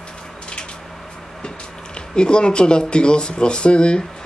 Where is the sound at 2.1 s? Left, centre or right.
Left.